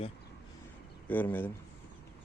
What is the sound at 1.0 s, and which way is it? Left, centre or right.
Speech, centre.